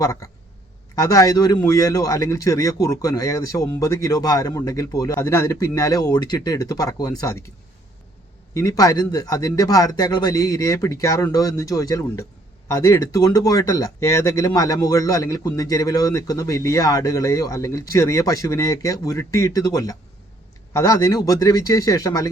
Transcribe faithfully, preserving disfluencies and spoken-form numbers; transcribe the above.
പറക്കാം. അതായത് ഒരു മുയലോ അല്ലെങ്കിൽ ചെറിയ കുറുക്കനോ ഏകദേശം ഒമ്പത് കിലോ ഭാരമുണ്ടെങ്കിൽ പോലും അതിനതിന് പിന്നാലെ ഓടിച്ചിട്ട് എടുത്ത് പറക്കുവാൻ സാധിക്കും. ഇനി പരുന്ത് അതിന്റെ ഭാരത്തേക്കാൾ വലിയ ഇരയെ പിടിക്കാറുണ്ടോ എന്ന് ചോദിച്ചാൽ ഉണ്ട്. അത് എടുത്തുകൊണ്ട് പോയിട്ടല്ല, ഏതെങ്കിലും മലമുകളിലോ അല്ലെങ്കിൽ കുന്നിൻ ചെരുവിലോ നിൽക്കുന്ന വലിയ ആടുകളെയോ അല്ലെങ്കിൽ ചെറിയ പശുവിനെയൊക്കെ ഉരുട്ടിയിട്ട് ഇത് കൊല്ലാം. അത് അതിനെ ഉപദ്രവിച്ച ശേഷം അല്ലെങ്കിൽ.